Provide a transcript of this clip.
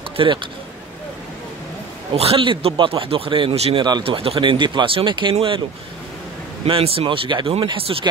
الطريق، وخلي الضباط واحد اخرين وجنرالات واحد اخرين déplacés، ما كاين والو، ما نسمعوش كاع بهم، ما نحسوش كاع.